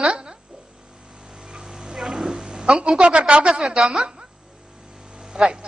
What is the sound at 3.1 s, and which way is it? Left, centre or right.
A man's voice, centre.